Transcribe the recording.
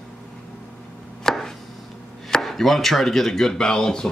You want to try to get a good balance of